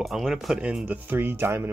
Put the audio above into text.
I'm going to put in the 3 diamond